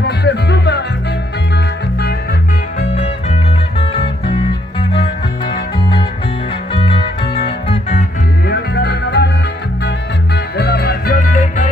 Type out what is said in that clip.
Moctezuma. Y el carnaval de la fracción de.